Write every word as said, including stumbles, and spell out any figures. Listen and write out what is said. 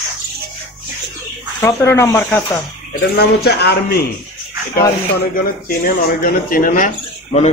সতেরো নাম্বার খাঁচা। এটার নাম হচ্ছে আর্মি। এটা অবশ্য অনেকজনে চেনেন, অনেকজনে চেনে না মনে।